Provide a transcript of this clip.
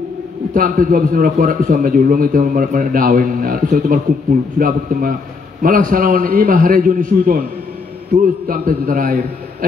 Sampe tu habis ni rohangku, harap ison ma jolo hita mardawen, ison hita markumpul, sudah hita malaksanahon i ma harejo ni suhut on. Terus sampe tu terakhir.